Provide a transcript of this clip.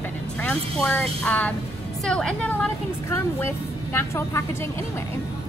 And transport. And then a lot of things come with natural packaging anyway.